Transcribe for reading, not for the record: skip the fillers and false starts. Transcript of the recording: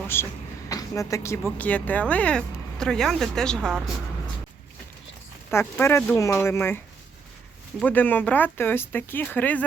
Гроші на такі букети, але троянди теж гарні. Так, передумали ми. Будемо брати ось такі.